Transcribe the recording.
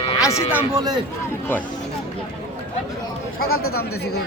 80 দাম বলে। কয়? সকালতে দাম দিছি।